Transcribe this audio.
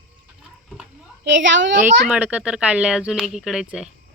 हे जाऊ. एक मडकं तर काढलंय, अजून एक इकडेच आहे.